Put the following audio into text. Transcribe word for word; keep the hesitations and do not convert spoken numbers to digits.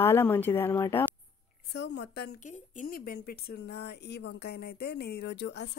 మంచిది అనమాట. సో మొత్తానికి ఇన్ని బెనిఫిట్స్ ఉన్న ఈ వంకాయనైతే నేను ఈరోజు అసలు.